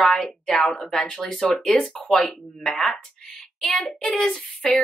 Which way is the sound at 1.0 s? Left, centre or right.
Centre.